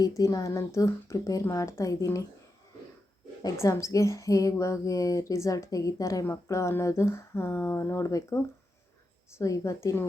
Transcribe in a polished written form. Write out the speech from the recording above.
ರೀತಿ ನಾನಂತೂ ಪ್ರಿಪೇರ್ ಮಾಡ್ತಾಯಿದ್ದೀನಿ ಎಕ್ಸಾಮ್ಸ್ಗೆ. ಹೇಗೆ ರಿಸಲ್ಟ್ ತೆಗಿತಾರೆ ಮಕ್ಕಳು ಅನ್ನೋದು ನೋಡಬೇಕು. ಸೊ ಇವತ್ತಿನ.